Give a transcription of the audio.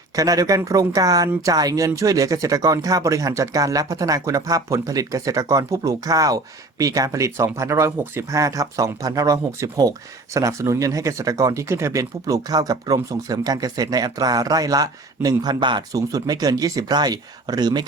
ขณะเดียวกันโครงการจ่ายเงินช่วยเหลือเกษตรกรค่าบริหารจัดการและพัฒนาคุณภาพผลผลิตเกษตรกรผู้ปลูกข้าว ปีการผลิต 2565/2566 สนับสนุนเงินให้เกษตรกรที่ขึ้นทะเบียนผู้ปลูกข้าวกับกรมส่งเสริมการเกษตรในอัตราไร่ละ 1,000 บาท สูงสุดไม่เกิน 20 ไร่ หรือไม่